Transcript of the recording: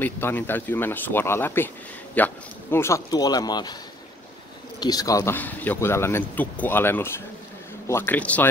Valittaa, niin täytyy mennä suoraan läpi. Ja mulla sattuu olemaan Kiskalta joku tällainen tukkualennus lakritsaa.